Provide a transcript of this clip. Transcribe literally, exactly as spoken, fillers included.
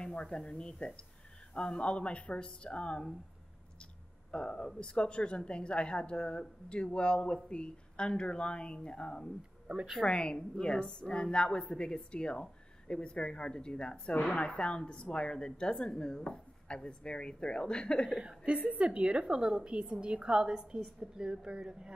Framework underneath it. Um, all of my first um, uh, sculptures and things, I had to do well with the underlying um, Armature? frame, yes, Mm-hmm, and that was the biggest deal. It was very hard to do that. So when I found this wire that doesn't move, I was very thrilled. This is a beautiful little piece, and do you call this piece the Blue Bird of